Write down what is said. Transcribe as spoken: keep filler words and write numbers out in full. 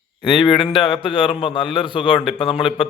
ഇനി ഈ വീടിന്റെ അകത്ത് കയറുമ്പോൾ നല്ലൊരു സുഖമുണ്ട്. ഇപ്പം നമ്മളിപ്പോൾ.